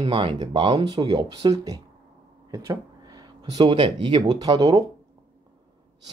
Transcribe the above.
Mind, 마음속에 없을 때, 그렇죠? So that 이게 못하도록.